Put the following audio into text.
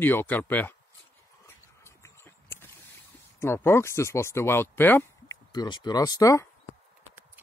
Mediocre pear. Now folks, this was the wild pear, Pyrus pyraster.